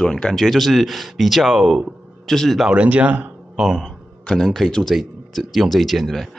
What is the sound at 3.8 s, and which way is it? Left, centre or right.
Speech, centre.